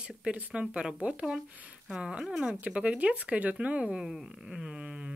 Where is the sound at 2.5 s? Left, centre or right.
Right.